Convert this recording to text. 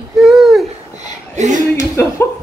You so.